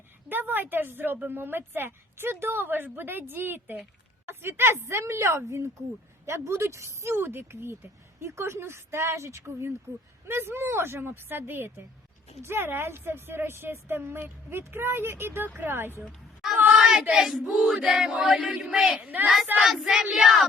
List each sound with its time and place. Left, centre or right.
0.3 s speech: right
16.7 s child singing: centre
17.0 s chant: centre
19.5 s a sound: centre